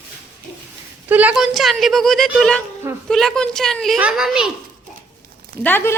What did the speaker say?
तुला कोणची आणली बघू दे तुला. तुला कोणची आणली? हा मम्मी. दादूला.